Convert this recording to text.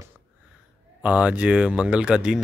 आज मंगल का दिन।